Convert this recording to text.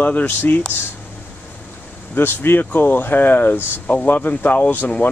Leather seats. This vehicle has 11,100.